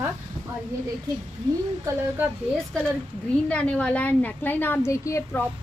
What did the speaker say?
और ये देखिए ग्रीन कलर का base colour green रहने वाला है। नेकलाइन आप देखिए प्रॉपर।